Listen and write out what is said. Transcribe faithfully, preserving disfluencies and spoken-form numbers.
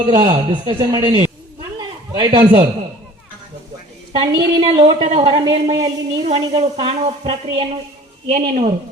ಗ್ರಹ? ಡಿಸ್ಕಷನ್ ಮಾಡೀನಿ. Right answer. ತಣ್ಣೀರಿನ ಲೋಟದ ಹೊರ ಮೇಲ್ಮೈಯಲ್ಲಿ ನೀರು ಹನಿಗಳು ಕಾಣುವ ಪ್ರಕ್ರಿಯೆಯನ್ನು ಏನೆನ್ನುವರು?